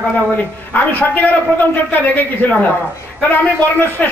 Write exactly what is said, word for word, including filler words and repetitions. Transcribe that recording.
কথা বলি, আমি সত্যিকারের প্রথম চোটটা রেখে গেছিলাম বাবা, কারণ আমি বর্ণশ্রেষ্ঠ।